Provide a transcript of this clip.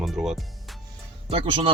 Мандрувати. Також у нас.